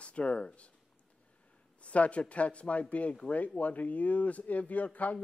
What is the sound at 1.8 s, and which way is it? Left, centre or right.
A man's voice, left.